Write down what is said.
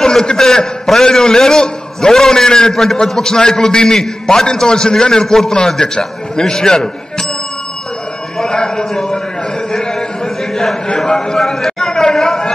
నొక్కితే ప్రయోజనం లేదు. గౌరవనీయులైనటువంటి ప్రతిపక్ష నాయకులు దీన్ని పాటించవలసిందిగా నేను కోరుతున్నాను అధ్యక్ష. మినిస్టర్ గారు.